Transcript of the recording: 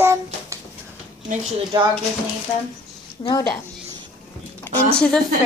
Them. Make sure the dog doesn't eat them. Noda. Into the fridge.